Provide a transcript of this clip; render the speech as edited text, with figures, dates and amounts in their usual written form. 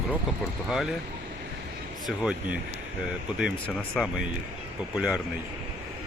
Європа, Португалія. Сьогодні подивимося на самий популярний.